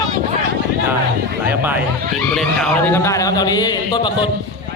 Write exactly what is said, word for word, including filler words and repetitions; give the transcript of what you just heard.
ได้ไหลออกไปกินผู้เล่นเอาแล้วนี่ครับได้แล้วครับตอนนี้ต้นประสด